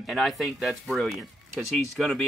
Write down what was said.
And I think that's brilliant because he's going to be